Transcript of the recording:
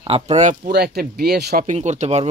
আপনারা পুরো একটা বিয়ে শপিং করতে পারবেন।